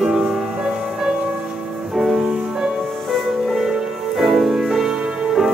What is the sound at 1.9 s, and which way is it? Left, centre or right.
Music, centre.